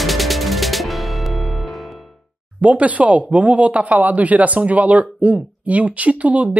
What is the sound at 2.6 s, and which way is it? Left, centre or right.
Speech, right.